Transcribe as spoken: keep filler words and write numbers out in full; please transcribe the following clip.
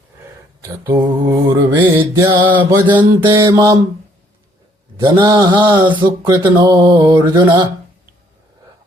ચતુર્વિધા ભજન્તે મામ જનાઃ સુકૃતિનોર્જુન.